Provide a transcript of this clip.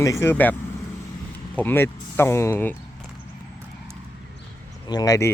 นี่คือแบบ ผมไม่ต้อง ยังไงดี